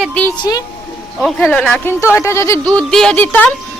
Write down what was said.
দিয়েছি, ও খেলো না। কিন্তু ওইটা যদি দুধ দিয়ে দিতাম।